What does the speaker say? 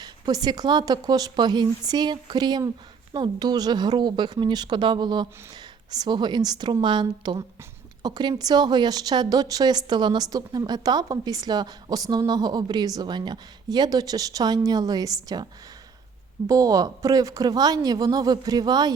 Посікла також пагінці, крім дуже грубих, мені шкода було свого інструменту. Окрім цього, я ще дочистила наступним етапом після основного обрізування є дочищання листя, бо при вкриванні воно випріває.